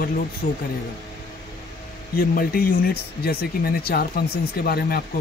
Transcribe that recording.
Overload show करेगा। ये multi units, जैसे कि मैंने 4 फंक्शंस के बारे में आपको